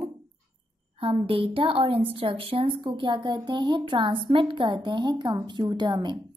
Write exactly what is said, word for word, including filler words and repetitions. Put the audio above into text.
हम डेटा और इंस्ट्रक्शंस को क्या करते हैं, ट्रांसमिट करते हैं कंप्यूटर में।